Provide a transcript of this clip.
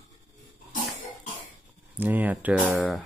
Ini ada